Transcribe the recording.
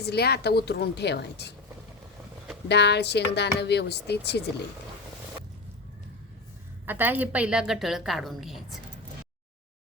शिजले, आता उतरून ठेवायची. डाळ शेंगदाणं व्यवस्थित शिजले. आता हे पहिला गटळ काढून घ्यायचं.